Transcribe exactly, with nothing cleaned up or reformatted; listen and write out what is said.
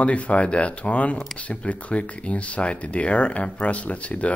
Modify that one, simply click inside there and press, let's say, the